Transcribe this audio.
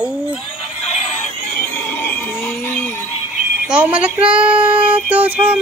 นี่ โตมาแล้วครับโตท่อ